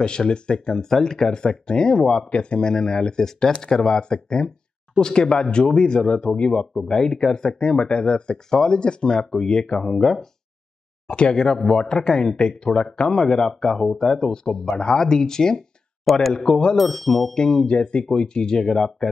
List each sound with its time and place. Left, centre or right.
0.0 s speech: centre
16.1 s speech: centre
16.3 s speech: centre